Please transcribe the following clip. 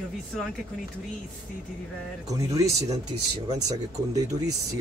Ho visto anche con i turisti, ti diverti? Con i turisti tantissimo, pensa che con dei turisti.